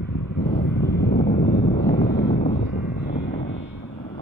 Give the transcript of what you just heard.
(no speech)